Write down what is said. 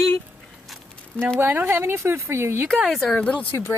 No, I don't have any food for you. You guys are a little too brave.